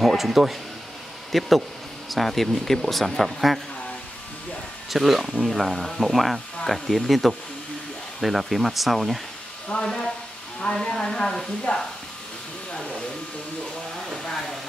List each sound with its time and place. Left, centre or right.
0.0 s speech: centre
4.9 s speech: centre
10.6 s speech: centre
12.7 s a sound: centre
14.2 s hair dryer: centre